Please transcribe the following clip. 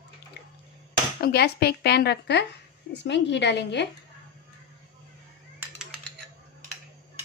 अब गैस पे एक पैन रखकर इसमें घी डालेंगे।